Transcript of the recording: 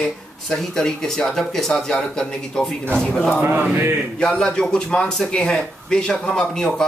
सही तरीके से अदब के साथ ज़ियारत करने की तौफीक नसीब अता। या अल्लाह जो कुछ मांग सके हैं बेशक हम अपनी औकात।